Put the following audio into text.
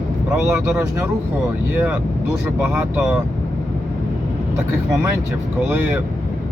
В правилах дорожнього руху є дуже багато таких моментів, коли